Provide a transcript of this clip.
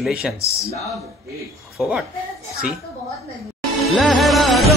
Relations. For what? See?